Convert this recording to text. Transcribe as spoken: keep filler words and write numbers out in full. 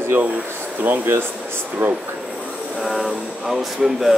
Your strongest stroke? Um, I will swim the.